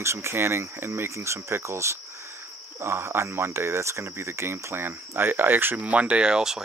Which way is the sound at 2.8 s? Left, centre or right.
Right.